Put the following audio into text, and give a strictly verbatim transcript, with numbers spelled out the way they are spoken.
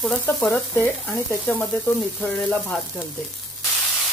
थोडासा परतते आणि त्याच्यामध्ये तो निथळलेला भात घालते.